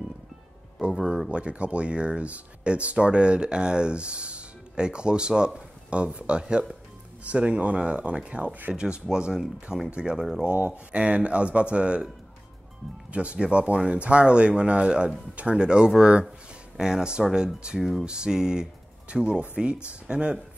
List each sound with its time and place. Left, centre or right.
0.9 s speech: centre
13.1 s speech: right